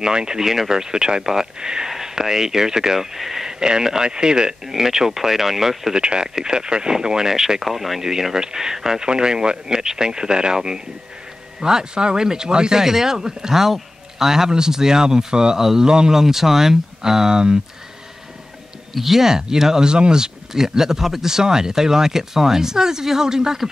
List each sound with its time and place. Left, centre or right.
0.0 s speech: centre
18.9 s speech: centre